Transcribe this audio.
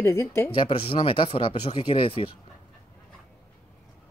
Tiene dientes. Ya, pero eso es una metáfora. ¿Pero eso qué quiere decir?